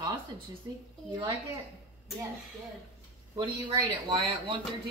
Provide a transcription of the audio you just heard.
Sausage, Sissy. You like it? Yeah, it's good. What do you rate it, Wyatt? 1 through 10?